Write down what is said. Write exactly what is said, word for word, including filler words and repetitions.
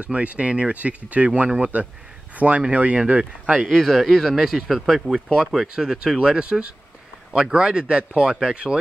It's me standing there at sixty-two wondering what the flaming hell you're gonna do. Hey, here's a, here's a message for the people with pipework. See the two lettuces? I graded that pipe actually.